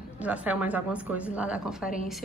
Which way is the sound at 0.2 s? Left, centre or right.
Centre.